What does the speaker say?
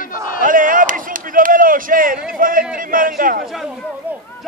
Ale, apri subito veloce, non ti fai mettere in mano.